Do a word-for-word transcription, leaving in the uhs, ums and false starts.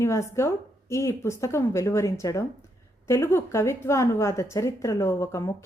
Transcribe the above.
శ్రీనివాస్ గౌడ్ ఈ పుస్తకం వెలువరించడం తెలుగు కవిత్వానువాద చరిత్రలో ఒక ముఖ్య.